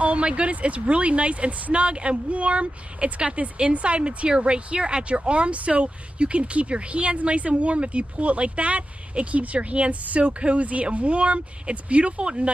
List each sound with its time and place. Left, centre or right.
0.0 s speech: right